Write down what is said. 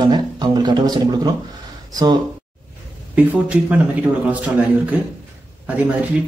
அவங்களுக்கு அட்டோர்வாஸ்டாட்டின் கொடுக்குறோம். So before treatment நம்மக்கிட்ட ஒரு கொலஸ்ட்ரால் வேல்யூ இருக்குது. அதே மாதிரி.